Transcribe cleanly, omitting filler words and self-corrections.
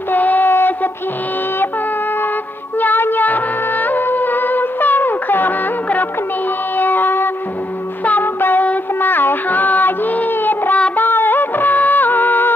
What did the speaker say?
ទេសភាពញញឹមសង្ឃឹមគ្រប់គ្នា សំពៅស្នេហាយាត្រាដល់ត្រា។